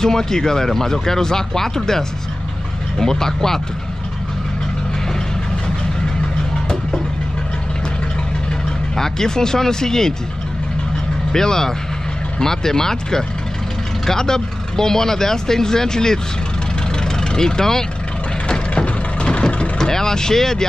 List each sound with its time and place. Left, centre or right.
0.0 s speech: centre
3.0 s speech: centre
8.9 s speech: centre
11.3 s speech: centre
17.0 s vehicle: left
18.5 s vehicle: left
19.8 s speech: centre